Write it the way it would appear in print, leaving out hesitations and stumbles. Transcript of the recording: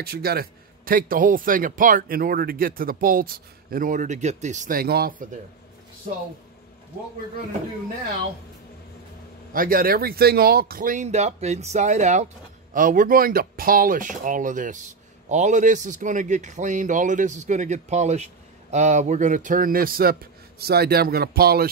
Actually got to take the whole thing apart in order to get to the bolts, in order to get this thing off of there. So what we're going to do now, I got everything all cleaned up inside out. We're going to polish all of this. All of this is going to get cleaned. All of this is going to get polished. We're going to turn this upside down. We're going to polish.